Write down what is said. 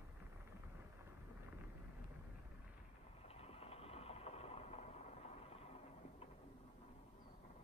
(no speech)